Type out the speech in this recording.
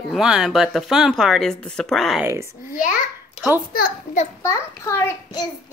One, but the fun part is the surprise. Yeah. The fun part is.